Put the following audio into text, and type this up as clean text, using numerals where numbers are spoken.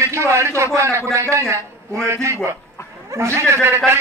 Ikiwa alichokuwa na kudanganya umepigwa, usije serikali.